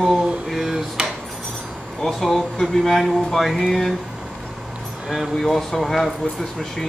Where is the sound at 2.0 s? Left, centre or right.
Centre.